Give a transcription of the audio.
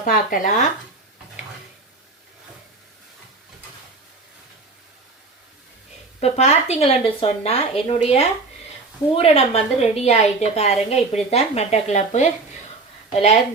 பார்க்கலாம். இப்போ பார்த்தீங்களன்னு சொன்னால் என்னுடைய பூரணம் வந்து ரெடி ஆகிட்டு பாருங்க. இப்படித்தான் மட்டக்களப்பு.